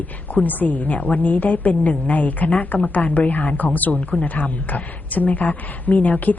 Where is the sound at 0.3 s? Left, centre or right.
Left.